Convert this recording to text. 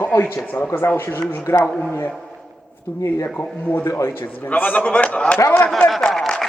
Ojciec, ale okazało się, że już grał u mnie w turnieju jako młody ojciec. Więc... Brawa dla Huberta! Brawa dla Huberta!